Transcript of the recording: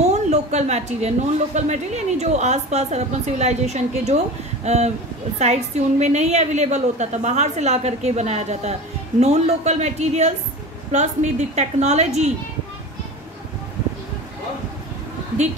Non local material, non local material यानी जो आसपास हड़प्पन सिविलाइजेशन के जो साइट्स थी उनमें नहीं अवेलेबल होता था, बाहर से ला करके बनाया जाता है। Non local materials plus में the technology.